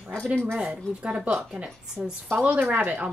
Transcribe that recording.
Rabbit in Red. We've got a book, and it says, follow the rabbit on